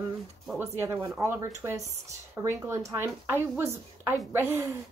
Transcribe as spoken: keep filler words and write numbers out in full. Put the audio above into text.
Um, what was the other one? Oliver Twist, A Wrinkle in Time. I was, I read...